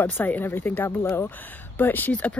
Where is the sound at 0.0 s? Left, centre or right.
Centre.